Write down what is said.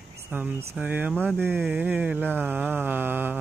సంశయమదేలా.